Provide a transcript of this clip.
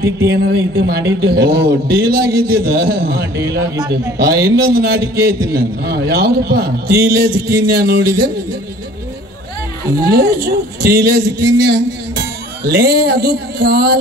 ಏನಾರ ಇದು ಮಾಡಿದ್ದು. ಓ, ಡೀಲ್ ಆಗಿದ್ದಿದ. ಹಾ, ಡೀಲ್ ಆಗಿದ್ದು. ಇನ್ನೊಂದು ನಾಟಿಕೆ ಐತಿ ನಾನು. ಯಾವ್ದಪ್ಪ? ಚೀಲೇಜ್ ಕಿನ್ಯಾ ನೋಡಿದೆ? ಚೀಲೇಜ್ ಕಿನ್ಯಾ. ಲೇ, ಅದು.